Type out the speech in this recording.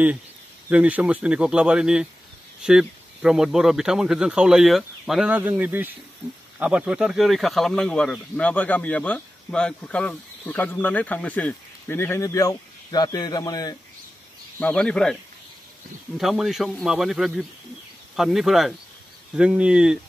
जोंनि समस्तिनि कख्लाबारिनि चिफ प्रमद बर' बिथांमोनखौ जों खावलायो, मानोना जोंनि बे आबाद फोथारखौ रैखा खालामनांगौ आरो नङाबा गामियाबो मा खुरखाजोबनानै थांनोसै। बेनिखायनो बेयाव जाहाथे थारमाने माबानिफ्राय नोंथांमोननि सम माबानिफ्राय फान्डनिफ्राय जोंनि।